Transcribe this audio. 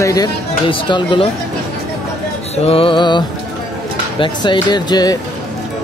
সাইডের যে স্টলগুলো, so back সাইডের যে।